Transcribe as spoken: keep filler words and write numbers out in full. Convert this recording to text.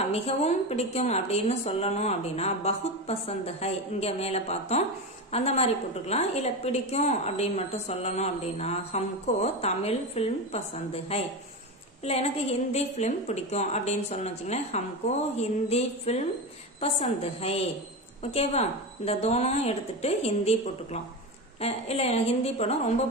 மிகவும் பிடிக்கும் அப்படின்னு சொல்லணும் அப்படின்னா பகுத் பசந்த் ஹை, இங்கே மேலே பார்த்தோம் அந்த மாதிரி போட்டுக்கலாம். இல்லை பிடிக்கும் அப்படின்னு மட்டும் சொல்லணும் அப்படின்னா ஹம்கோ தமிழ் ஃபிலிம் பசந்து ஹை. இல்லை எனக்கு ஹிந்தி ஃபிலிம் பிடிக்கும் அப்படின்னு சொல்லணும் வச்சுங்களேன், ஹம்கோ ஹிந்தி ஃபிலிம் பசந்து ஹை. ஓகேவா? இந்த தோனம் எடுத்துட்டு ஹிந்தி போட்டுக்கலாம். இல்லை எனக்கு ஹிந்தி படம் ரொம்ப